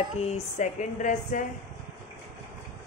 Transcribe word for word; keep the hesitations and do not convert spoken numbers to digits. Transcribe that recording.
की second dress है।